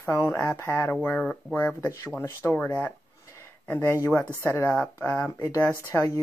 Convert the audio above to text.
Phone, iPad, or wherever that you want to store it at. And then you have to set it up. It does tell you.